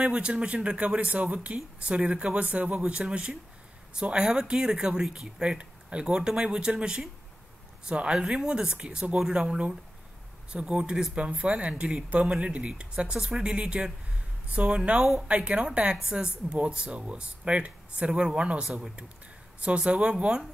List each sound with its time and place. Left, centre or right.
0.0 s speech: centre